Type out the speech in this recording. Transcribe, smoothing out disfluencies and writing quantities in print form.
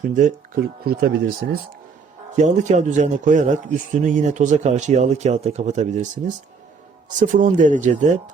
Günde kurutabilirsiniz. Yağlı kağıt üzerine koyarak üstünü yine toza karşı yağlı kağıtla kapatabilirsiniz. 0-10 derecede.